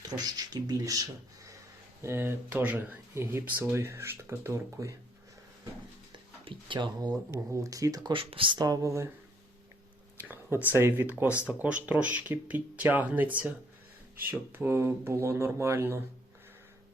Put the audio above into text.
Трошечки більше. Теж гіпсовою штукатуркою підтягували уголки, також поставили. Оцей відкос також трошечки підтягнеться, щоб було нормально.